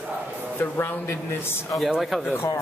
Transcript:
The roundedness of I like how the car.